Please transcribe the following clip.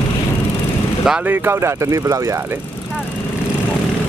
ဒါလေးကောက်တာတစ်နေ့ဘယ်လောက်ရလဲ။